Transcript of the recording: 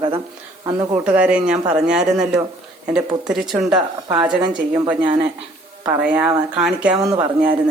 അന്ന് കൂട്ടുകാരെ ഞാൻ പറഞ്ഞായിരുന്നല്ലോ, എന്റെ പുത്തിരിച്ചുണ്ട പാചകം ചെയ്യുമ്പോൾ ഞാൻ കാണിക്കാമെന്ന് പറഞ്ഞായിരുന്നു.